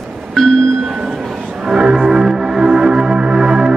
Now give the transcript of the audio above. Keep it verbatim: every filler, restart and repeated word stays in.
(no speech)